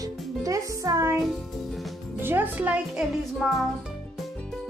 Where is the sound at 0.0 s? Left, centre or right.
Right.